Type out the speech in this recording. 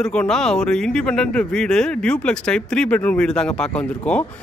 இருக்கோம்னா ஒரு இண்டிபெண்ட் வீடு, duplex type 3 bedroom வீடு தாங்க பார்க்க வந்திருக்கோம்.